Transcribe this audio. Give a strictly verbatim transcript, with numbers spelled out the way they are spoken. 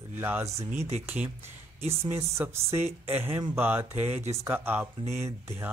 लाजमी देखें। इसमें सबसे अहम बात है जिसका आपने ध्यान।